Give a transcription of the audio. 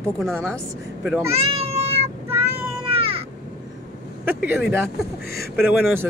Poco nada más, pero vamos. ¿Qué dirá? Pero bueno, eso.